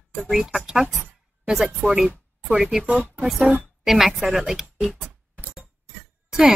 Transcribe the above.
3 tuk-tuks. There's like 40 people or so. They max out at like 8. So.